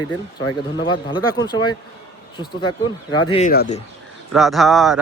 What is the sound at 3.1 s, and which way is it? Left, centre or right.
Speech, centre.